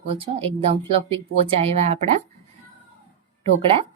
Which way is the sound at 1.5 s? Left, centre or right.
Centre.